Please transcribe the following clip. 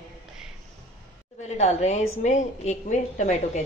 पहले डाल रहे हैं इसमें एक में टमाटो केचप।